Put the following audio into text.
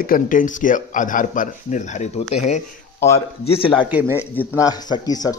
Contents के आधार पर निर्धारित होते हैं और जिस इलाके में जितना सकी सरसों।